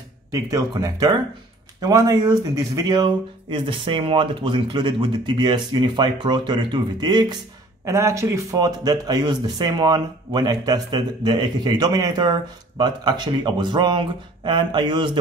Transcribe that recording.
Pigtail connector. The one I used in this video is the same one that was included with the TBS UniFi Pro 32VTX, and I actually thought that I used the same one when I tested the AKK Dominator, but actually I was wrong, and I used the